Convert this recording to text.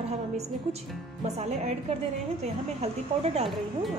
और हम इसमें कुछ मसाले ऐड कर दे रहे हैं। तो यहाँ मैं हल्दी पाउडर डाल रही हूँ।